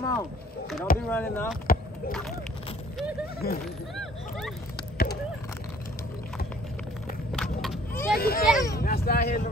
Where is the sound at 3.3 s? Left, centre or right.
Left.